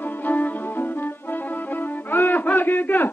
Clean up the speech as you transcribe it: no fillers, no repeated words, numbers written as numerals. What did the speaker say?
حقيقة.